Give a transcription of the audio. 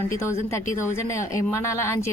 20,000 30,000 ఇమ్మనాలా అని.